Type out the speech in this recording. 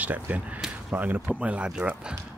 Stepped in. Right, I'm going to put my ladder up.